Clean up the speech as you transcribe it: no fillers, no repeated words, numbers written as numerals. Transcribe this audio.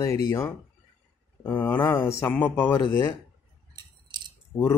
தான் எரியும். ஆனால் செம்ம பவர் இது. ஒரு.